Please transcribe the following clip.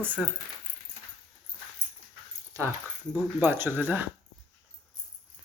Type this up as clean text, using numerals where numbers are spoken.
Так, бачили, да?